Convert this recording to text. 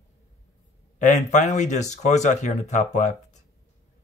And finally, just close out here in the top left.